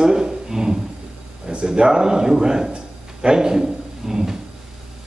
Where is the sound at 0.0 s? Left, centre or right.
Centre.